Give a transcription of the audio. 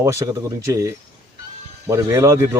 ఆవశ్యకత గురించి మరి వేలాది.